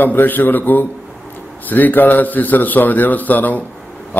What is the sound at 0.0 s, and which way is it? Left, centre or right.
A man's voice, left.